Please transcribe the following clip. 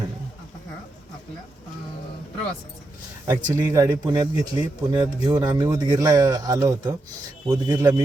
आता हा आपल्या प्रवासाचा. ॲक्च्युली गाडी पुण्यात घेतली. पुण्यात घेऊन आम्ही उदगीरला आलो होतो. उदगीरला मी.